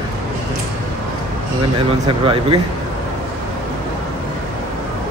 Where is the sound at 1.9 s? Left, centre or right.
Centre.